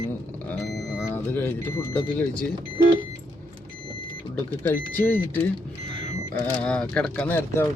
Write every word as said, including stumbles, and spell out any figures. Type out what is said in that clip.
ആ, അത് കഴിഞ്ഞിട്ട് ഫുഡൊക്കെ കഴിച്ച് ഫുഡൊക്കെ കഴിച്ച് കഴിഞ്ഞിട്ട് ആ, കിടക്കാൻ നേരത്തെ.